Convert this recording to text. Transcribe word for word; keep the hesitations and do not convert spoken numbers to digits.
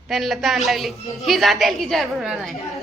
त्यांना ताण लागली. ही जाते की जार भरून नाही.